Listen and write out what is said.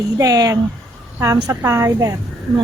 แดงตามสไตล์แบบเมือง